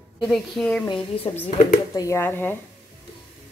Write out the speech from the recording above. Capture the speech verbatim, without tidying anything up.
ये देखिए मेरी सब्ज़ी बनकर तैयार है।